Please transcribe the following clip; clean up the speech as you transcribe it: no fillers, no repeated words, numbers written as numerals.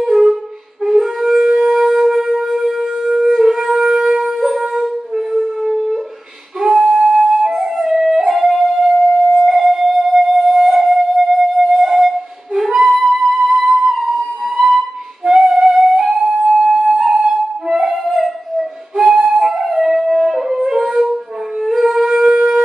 (no speech)